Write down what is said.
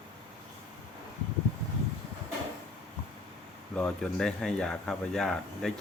รอจนได้ให้ยาฆ่าพยาธิและ